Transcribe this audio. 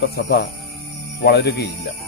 സഭ വളരുകയില്ല.